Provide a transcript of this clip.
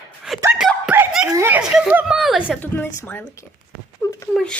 Та капець, як книжка зламалася! Тут навіть смайлики. Ну, допоможи.